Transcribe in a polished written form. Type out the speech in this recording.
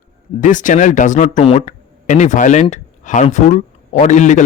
This channel does not promote any violent, harmful or illegal.